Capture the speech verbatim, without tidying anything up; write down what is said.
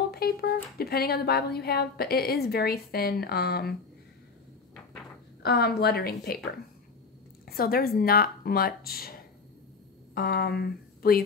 Paper, depending on the Bible you have, but it is very thin um, um, lettering paper. So there's not much um, bleed.